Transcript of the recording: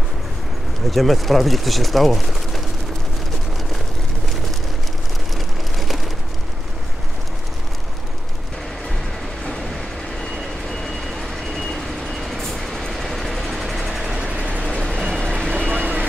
Jedziemy sprawdzić, co się stało.